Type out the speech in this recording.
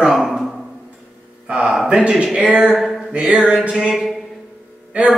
From vintage air, the air intake, everything.